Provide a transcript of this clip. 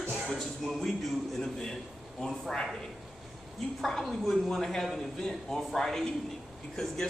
which is when we do an event on Friday. You probably wouldn't want to have an event on Friday evening because guess